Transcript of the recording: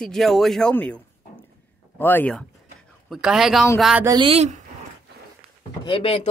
Esse dia hoje é o meu. Olha aí, ó. Fui carregar um gado ali. Arrebentou.